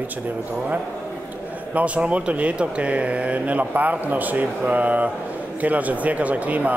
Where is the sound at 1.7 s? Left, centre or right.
Right.